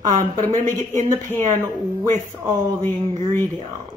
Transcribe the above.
But I'm gonna make it in the pan with all the ingredients.